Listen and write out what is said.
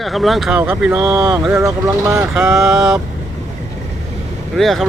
กำลังเข่าครับพี่น้องเรือเรากำลังมาครับ เรือกำ